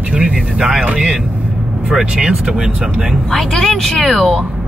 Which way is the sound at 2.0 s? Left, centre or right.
Centre.